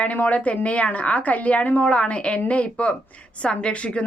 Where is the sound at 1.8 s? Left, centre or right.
Left.